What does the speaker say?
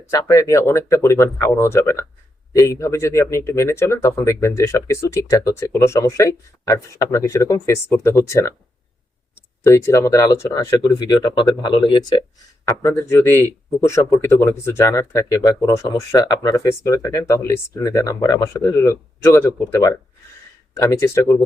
চাপায় দিয়ে অনেকটা পরিমাণ খাওয়ানো যাবে না। এইভাবে যদি আপনি একটু মেনে চলেন তখন দেখবেন যে সবকিছু ঠিকঠাক হচ্ছে, কোনো সমস্যাই আর আপনাকে সেরকম ফেস করতে হচ্ছে না। তো এই ছিল আমাদের আলোচনা। আশা করি ভিডিওটা আপনাদের ভালো লেগেছে। আপনাদের যদি কুকুর সম্পর্কিত কোনো কিছু জানার থাকে বা কোনো সমস্যা আপনারা ফেস করে থাকেন তাহলে স্ক্রিনে দেওয়া নাম্বারে আমার সাথে যোগাযোগ করতে পারেন। আমি চেষ্টা করব।